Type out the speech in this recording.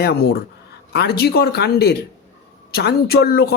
মোড়। আরজিকর কাণ্ডের চাঞ্চল্যকর।